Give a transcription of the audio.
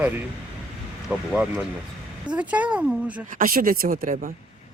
Обладнання. Звичайно, може. А що для цього треба?